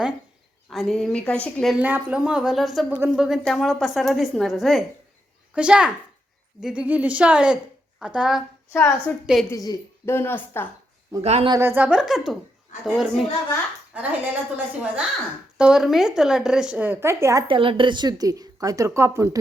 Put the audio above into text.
आणि मी काय शिकलेलं नाही, आपलं मोबाईलवरचं बघून बघून, त्यामुळं पसारा दिसणारच आहे. कशा दीदी गेली शाळेत, आता शाळा सुट्टी आहे तिची 2 वाजता. मग आणायला जा बरं का तू. तवर मी राहिलेला तुला शिवाजा. तवर मी तुला ड्रेस काय ते आत्याला ड्रेस शिवते, काहीतरी कापून.